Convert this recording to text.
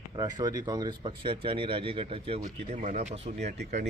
राष्ट्रवादी काँग्रेस पक्षाच्या आणि राजे गटाच्या वतीने मनापासून या ठिकाणी.